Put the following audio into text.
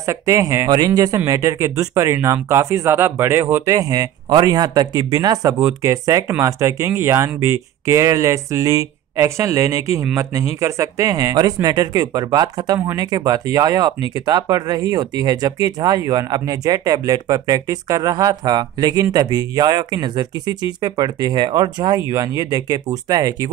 सकते हैं और इन जैसे मैटर के दुष्परिणाम काफी ज्यादा बड़े होते हैं और यहाँ तक कि बिना सबूत के sect master king यान भी केयरलेसली एक्शन लेने की हिम्मत नहीं कर सकते हैं। और इस मैटर के ऊपर बात खत्म होने के बाद याया अपनी किताब पढ़ रही होती है, जबकि झा युआन अपने जेट टैबलेट पर प्रैक्टिस कर रहा था। लेकिन तभी याया की नजर किसी चीज पे पड़ती है और झा युआन ये देख के पूछता है कि वो।